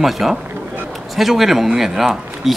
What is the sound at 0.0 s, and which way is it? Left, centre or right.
A woman's voice, centre.